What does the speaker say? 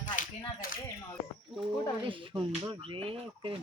ওরে সুন্দর রে।